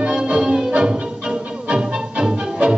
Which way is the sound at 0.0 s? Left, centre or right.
Right.